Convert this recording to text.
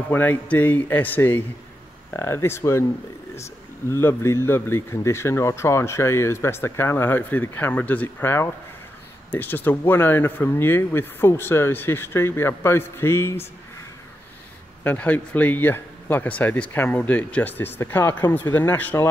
518d SE. This one is lovely, lovely condition. I'll try and show you as best I can, and hopefully the camera does it proud. It's just a one owner from new with full service history. We have both keys, and hopefully, like I say, this camera will do it justice. The car comes with a national